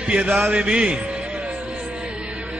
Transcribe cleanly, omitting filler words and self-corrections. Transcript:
Piedad de mí.